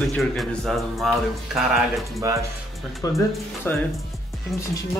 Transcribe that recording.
Aqui organizado, mala e o caralho aqui embaixo. Pra gente poder sair. Tô me sentindo.